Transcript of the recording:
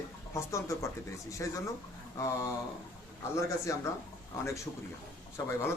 হস্তান্তর করতে পেরেছি। সেই জন্য আল্লাহর কাছে আমরা অনেক শুকরিয়া। সবাই ভালো।